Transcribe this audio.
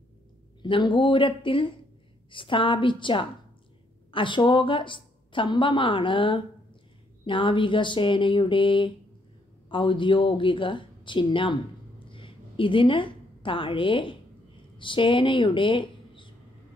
നങ്കൂരത്തിൽ സ്ഥാപിച്ച അശോക സ്തംഭമാണ് നാവികസേനയുടെ ഔദ്യോഗിക ചിഹ്നം. ഇതിന് താഴെ സേനയുടെ.